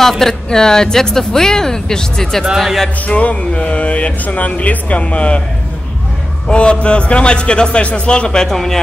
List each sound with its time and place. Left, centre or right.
0.2 s speech: centre
3.1 s a man's voice: left
6.4 s a man's voice: centre